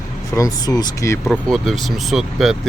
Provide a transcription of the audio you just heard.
Французький, проходив 705.